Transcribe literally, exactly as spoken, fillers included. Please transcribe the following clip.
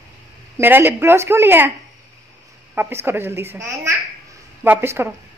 मेरा lip gloss क्यों लिया है? वापस करो जल्दी से, वापस करो।